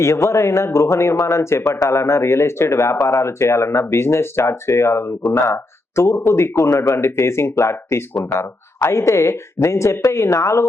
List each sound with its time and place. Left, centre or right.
0.0 s speech: left